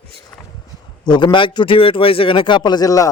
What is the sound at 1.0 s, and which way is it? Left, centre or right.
A man's voice, left.